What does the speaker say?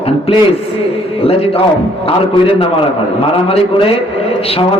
And please let it off. আর কইরেন না মারামারি। মারামারি করে সমাজ।